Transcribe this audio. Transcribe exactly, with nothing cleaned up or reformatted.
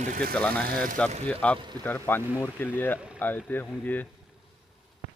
देके चलाना है जब भी आप इधर पानी मोड़ के लिए आते होंगे।